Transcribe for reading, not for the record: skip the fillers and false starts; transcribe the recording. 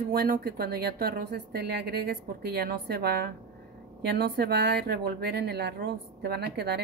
Es bueno que cuando ya tu arroz esté le agregues, porque ya no se va a revolver en el arroz, te van a quedar.